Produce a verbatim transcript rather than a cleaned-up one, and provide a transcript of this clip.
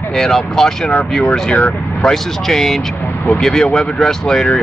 And I'll caution our viewers here, prices change. We'll give you a web address later.